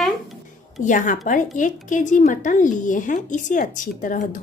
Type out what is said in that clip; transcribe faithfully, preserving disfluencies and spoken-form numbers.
यहाँ पर एक केजी मटन लिए हैं, इसे अच्छी तरह धो।